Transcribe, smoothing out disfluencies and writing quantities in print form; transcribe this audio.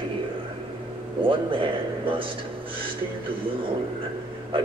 One man must stand alone.